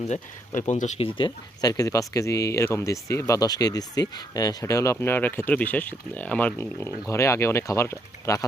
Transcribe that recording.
যে ওই 50 কেজিতে 4 কেজি 5 কেজি এরকম দিচ্ছি বা 10 কেজি দিচ্ছি। সেটা হলো আপনার ক্ষেত্র বিশেষ। আমার ঘরে আগে অনেক খাবার রাখা।